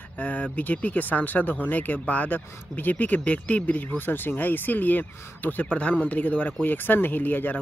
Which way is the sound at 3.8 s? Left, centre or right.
Left.